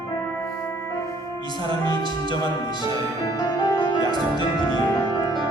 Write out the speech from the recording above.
이 사람이 진정한 메시아요, 약속된 분이요.